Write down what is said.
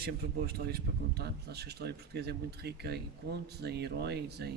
Sempre boas histórias para contarmos. Acho que a história portuguesa é muito rica em contos, em heróis, em